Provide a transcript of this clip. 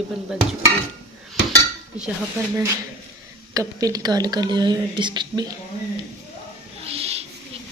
बन चुकी है। यहाँ पर मैं कप भी निकाल कर ले आई और बिस्किट भी।